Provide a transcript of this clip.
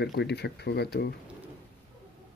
अगर कोई डिफेक्ट होगा तो।